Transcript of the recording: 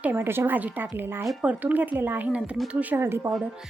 टोमॅटोच्या भाजीत टाकलेला आहे, परतून घेतलेला आहे. नंतर मी थोडीशी हळदी पावडर.